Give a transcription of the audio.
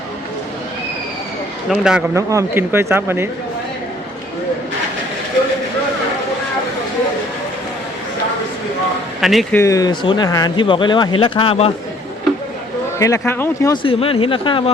น้องดาวกับน้องอ้อมกินก๋วยจั๊บวันนี้ อันนี้คือศูนย์อาหารที่บอกไว้เลยว่าเห็นราคาบ่ เห็นราคาเอ้าที่เขาซื้อมาเห็นราคาบ่